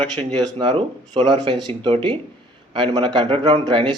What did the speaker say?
Construction చేస్తున్నారు solar fencing తోటి. And మనకు under ground drainage.